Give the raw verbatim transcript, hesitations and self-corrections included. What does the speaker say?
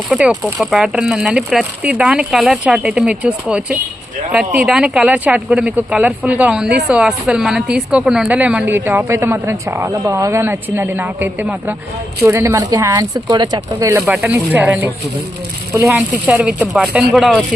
ఒక్కటి ఒక్కొక్క ప్యాటర్న్ ఉందండి. ప్రతి దాని కలర్ చార్ట్ అయితే మీరు చూసుకోవచ్చు. ప్రతి దాని కలర్ చార్ట్ కూడా మీకు కలర్ఫుల్ గా ఉంది. సో అసలు మనం తీసుకోకుండా ఉండలేమండి. ఈ టాప్ అయితే మాత్రం చాలా బాగా నచ్చిందండి నాకైతే మాత్రం. చూడండి, మనకి హ్యాండ్స్ కూడా చక్కగా ఇలా బటన్ ఇచ్చారండి. ఫుల్ హ్యాండ్స్ ఇచ్చారు, విత్ బటన్ కూడా.